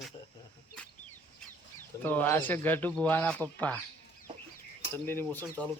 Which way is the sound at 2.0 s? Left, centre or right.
Centre.